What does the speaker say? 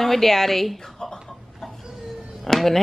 With Daddy. I'm gonna